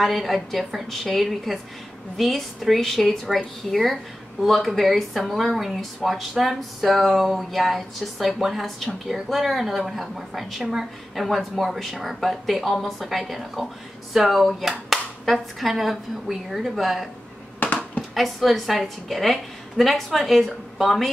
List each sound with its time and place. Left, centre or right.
0.0 s speech: centre
17.6 s a sound: left
18.1 s speech: centre